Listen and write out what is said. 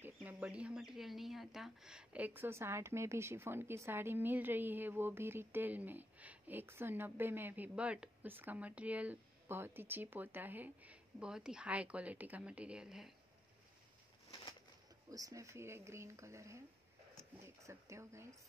में बढ़िया मटेरियल नहीं आता। 160 में भी शिफॉन की साड़ी मिल रही है, वो भी रिटेल में, 190 में भी, बट उसका मटेरियल बहुत ही चीप होता है, बहुत ही हाई क्वालिटी का मटेरियल है। उसमें फिर एक ग्रीन कलर है, देख सकते हो गाइस।